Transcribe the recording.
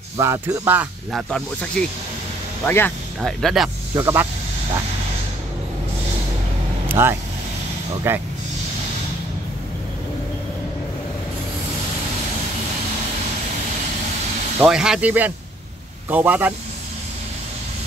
Và thứ ba là toàn bộ saxi các bác nhá. Đấy, rất đẹp cho các bác. Đấy. Rồi, ok. Rồi hai ti ben cầu 3 tấn.